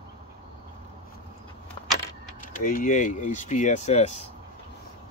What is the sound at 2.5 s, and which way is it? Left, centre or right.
Speech, left.